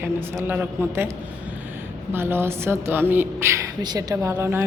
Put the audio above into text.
কেন আল্লাহর রহমতে ভালো আছো। তো আমি বিষয়টা ভালো নয়।